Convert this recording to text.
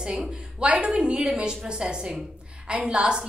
Why do we need image processing? And lastly,